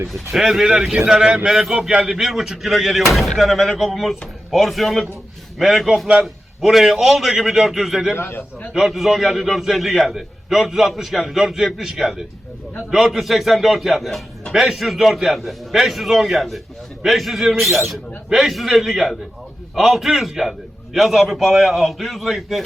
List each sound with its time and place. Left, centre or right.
0.1 s a man's voice: centre
8.1 s a man's voice: left
8.7 s a man's voice: centre